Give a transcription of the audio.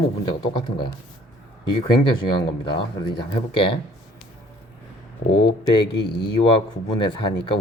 분자가 똑같은 거야. 이게 굉장히 중요한 겁니다. 그래서 이제 한번 해볼게. 5 빼기 2와 9분의 4니까.